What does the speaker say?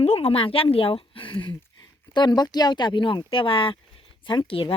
ลุงเอาหมากอย่างเดียว ต้นบ่เกี่ยวจ้าพี่น้อง แต่ว่าสังเกตว่า